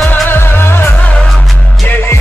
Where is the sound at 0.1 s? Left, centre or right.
Left.